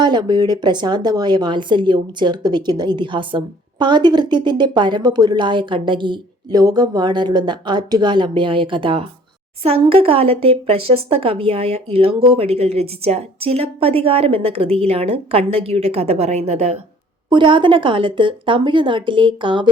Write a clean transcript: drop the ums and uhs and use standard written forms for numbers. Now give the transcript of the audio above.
അമ്മയുടെ പ്രശാന്തമായ വാത്സല്യവും ചേർത്ത് വയ്ക്കുന്ന ഇതിഹാസം. പാതിവൃത്യത്തിന്റെ പരമപൊരുളായ കണ്ണകി ലോകം വാണരുളുന്ന ആറ്റുകാലമ്മയായ കഥ. സംഘകാലത്തെ പ്രശസ്ത കവിയായ ഇളങ്കോവടികൾ രചിച്ച ചിലപ്പതികാരം എന്ന കൃതിയിലാണ് കണ്ണകിയുടെ കഥ പറയുന്നത്. പുരാതന കാലത്ത് തമിഴ്നാട്ടിലെ.